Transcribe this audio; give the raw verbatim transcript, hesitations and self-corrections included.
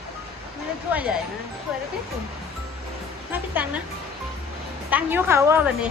ไม่ได้ถ้วยใหญ่นะถ้วยเล็กๆน่าพี่ตังนะ ตังหิวเขาว่าแบบนี้